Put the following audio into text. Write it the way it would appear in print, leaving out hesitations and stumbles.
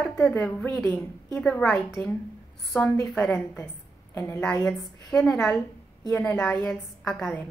Parte de reading y de writing son diferentes en el IELTS general y en el IELTS académico.